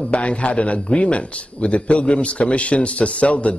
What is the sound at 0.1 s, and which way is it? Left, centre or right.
A man's voice, left.